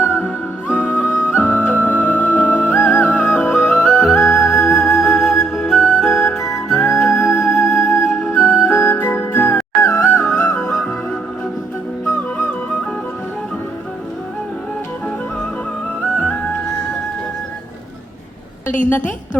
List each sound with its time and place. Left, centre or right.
0.7 s music: left
3.8 s music: centre
8.3 s music: left
10.4 s music: centre
16.1 s music: centre
18.9 s a woman's voice: left